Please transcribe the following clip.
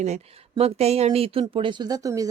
नाहीत. मग त्याही आणि इथून पुढे सुद्धा तुम्ही.